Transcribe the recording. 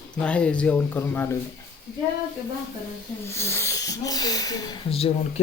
नाही, जेवण करून आलो मी. जेवा की भाकर. जेवण.